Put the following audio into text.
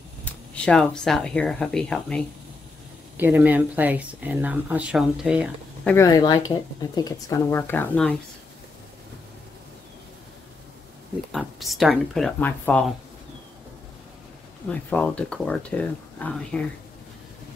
shelves out here. Hubby helped me get them in place, and I'll show them to you. I really like it. I think it's going to work out nice. I'm starting to put up my fall decor too out here.